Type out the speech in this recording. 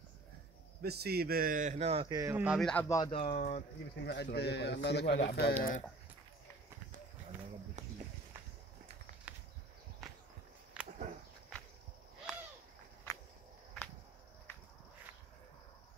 بالسيبه هناك مقابل عبادان، جبت المعدة الله يذكره بالخير.